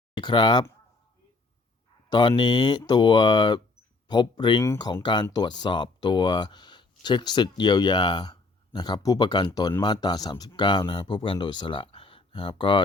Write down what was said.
ครับ ตอนนี้ตัว พบลิงก์ของการตรวจสอบตัว เช็คสิทธิ์เยียวยานะครับ ผู้ประกันตนมาตรา 39 นะครับ ผู้ประกันโดยอิสระนะครับก็